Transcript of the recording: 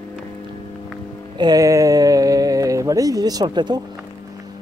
Et voilà, il vivait sur le plateau.